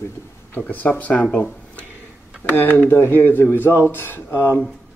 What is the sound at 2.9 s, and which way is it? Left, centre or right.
Speech, left.